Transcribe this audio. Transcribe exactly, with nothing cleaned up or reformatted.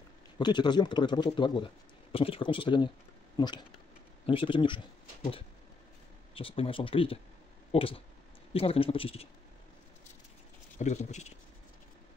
Вот видите, это разъем, который отработал два года. Посмотрите, в каком состоянии ножки. Они все потемневшие. Вот. Сейчас поймаю солнышко. Видите? Окисло. Их надо, конечно, почистить. Обязательно почистить.